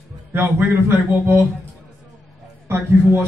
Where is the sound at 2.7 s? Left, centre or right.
Right.